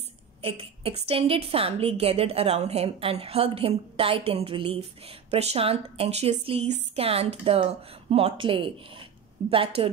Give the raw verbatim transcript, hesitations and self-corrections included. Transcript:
Extended family gathered around him and hugged him tight in relief. Prashant anxiously scanned the motley, battered.